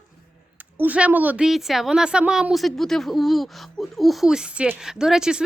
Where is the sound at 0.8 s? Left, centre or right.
Right.